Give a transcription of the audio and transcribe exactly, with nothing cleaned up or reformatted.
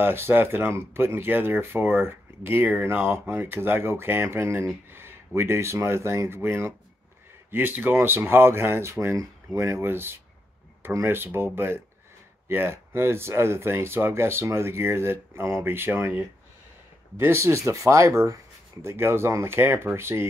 Uh, stuff that I'm putting together for gear and all, because I go camping and we do some other things. We used to go on some hog hunts when, when it was permissible, but yeah, there's other things. So I've got some other gear that I'm gonna be showing you. This is the fiber that goes on the camper. See,